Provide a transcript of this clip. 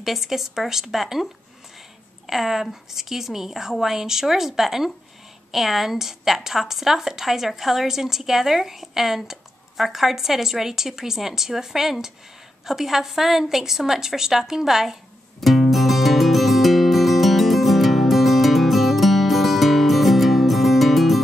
Hibiscus Burst button, a Hawaiian Shores button, and that tops it off. It ties our colors in together, and our card set is ready to present to a friend. Hope you have fun. Thanks so much for stopping by.